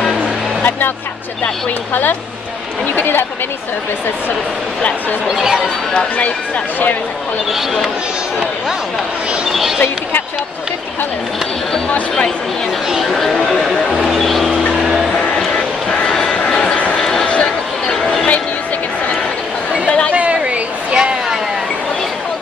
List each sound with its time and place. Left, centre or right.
0.7 s speech: left
3.0 s speech: left
5.3 s speech: centre
9.5 s speech: centre
13.1 s speech: centre
15.1 s a sound: centre
16.1 s vehicle: centre
16.9 s a sound: centre
20.1 s a sound: right